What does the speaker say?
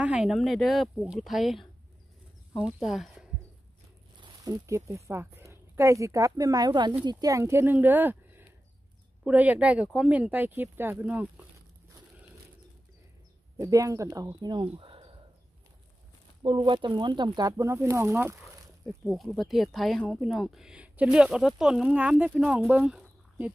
ให้นำแหน่เด้อ ปลูกอยู่ไทยเฮาจ้า มันเก็บไปฝาก ใกล้สิกลับแม่หมายอุดรจั่งสิแจ้งเทื่อหนึ่งเด้อ ผู้ใดอยากได้ก็คอมเมนต์ใต้คลิปจ้าพี่น้อง ไปแบ่งกันเอาพี่น้อง บ่รู้ว่าจำนวนจำกัดบ่เนาะพี่น้องเนาะ ไปปลูกอยู่ประเทศไทยเฮาพี่น้อง จะเลือกเอาแต่ต้นงามๆ เด้อพี่น้องเบิ่ง